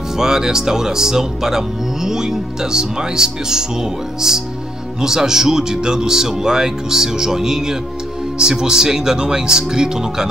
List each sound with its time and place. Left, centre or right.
0.2 s speech: centre